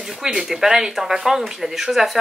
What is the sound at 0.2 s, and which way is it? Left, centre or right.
Speech, centre.